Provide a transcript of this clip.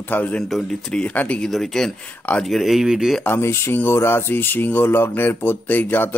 2023। হ্যাঁ, ঠিকই ধরেছেন। আজকের এই ভিডিও আমি সিংহ রাশি সিংহ লগ্নের প্রত্যেক জাতক।